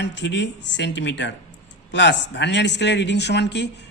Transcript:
3 centimetre plus vernier স্কেলের reading সমান কি?